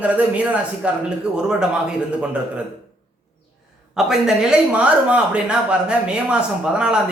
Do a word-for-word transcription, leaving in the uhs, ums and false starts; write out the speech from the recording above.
மீனராசிக்காரர்களுக்கு ஒரு வருடமாக இருந்து கொண்டிருக்கிறது. அப்ப இந்த நிலை மாறுமா அப்படின்னா பாருங்க, மே மாதம் பதினாலாம்.